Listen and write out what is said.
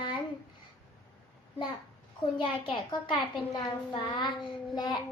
นั้น นะคุณยายแก่ก็กลายเป็นนางฟ้าและ